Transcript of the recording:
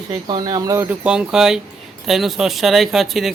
সেই কারণে আমরাও একটু কম খাই, তাই জন্য সস ছাড়াই খাচ্ছি।